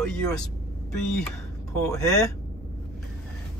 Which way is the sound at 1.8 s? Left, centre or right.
Centre.